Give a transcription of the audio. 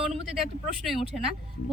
অনুমতি দেওয়ার তো প্রশ্নই ওঠে না।